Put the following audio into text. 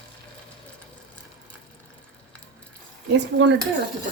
ഈ സ്പൂണിട്ട് ഇളക്കി.